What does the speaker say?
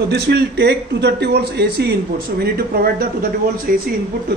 So this will take 230 volts AC input. So we need to provide the 230 volts AC input to